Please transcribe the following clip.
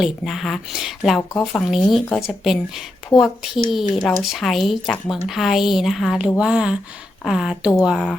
ฤษนะคะแล้วก็ฝั่งนี้ก็จะเป็นพวกที่เราใช้จากเมืองไทยนะคะ หรือว่า ตัว